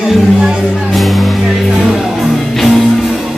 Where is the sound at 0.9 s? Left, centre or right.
Centre.